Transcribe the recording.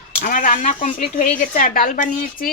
আমার রান্না কমপ্লিট হয়ে গেছে। আর ডাল বানিয়েছি।